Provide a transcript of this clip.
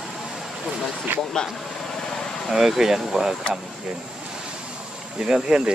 បងដៃស៊ីបងដាក់ អើឃើញអានោះបើខំយើងអត់ហ៊ានទេ។